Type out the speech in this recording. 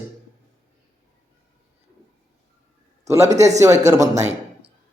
तुला बी त्याशिवाय करमत नाही.